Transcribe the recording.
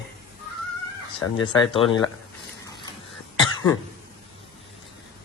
ฉันจะใส่ตัวนี้ละ